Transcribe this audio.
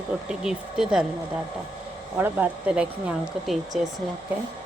കുട്ടി ഗിഫ്റ്റ് തന്നതാട്ടോ. ഓളെ ബർത്ത്ഡേക്ക് ഞങ്ങൾക്ക് ടീച്ചേഴ്സിനൊക്കെ.